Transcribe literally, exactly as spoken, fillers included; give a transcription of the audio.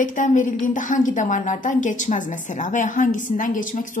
Yürekten verildiğinde hangi damarlardan geçmez mesela veya hangisinden geçmek zorunda?